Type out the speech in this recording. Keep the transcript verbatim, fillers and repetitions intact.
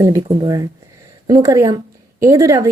ലഭിക്കുമ്പോഴാണ്. നമുക്കറിയാം, ഏതൊരു.